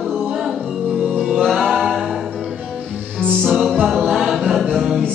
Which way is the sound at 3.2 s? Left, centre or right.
Left.